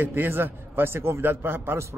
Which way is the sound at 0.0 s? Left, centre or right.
Right.